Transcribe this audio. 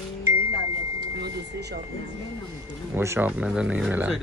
वो दूसरी शॉप में। वो शॉप में तो नहीं मिला।